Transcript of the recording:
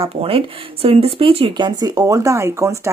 Tap on it. So in this page you can see all the icons.